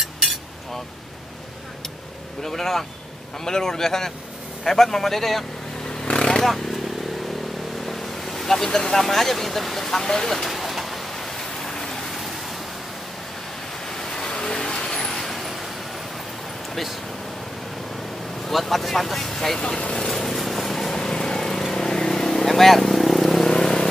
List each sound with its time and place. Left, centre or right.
0.0 s cutlery: centre
2.4 s speech: centre
6.1 s motorcycle: centre
6.4 s speech: centre
7.8 s vehicle: centre
8.6 s speech: centre
10.3 s a sound: centre
12.1 s vehicle: centre
13.8 s vehicle: centre
18.5 s speech: centre
19.8 s speech: left
20.1 s vehicle: centre
23.5 s vehicle: centre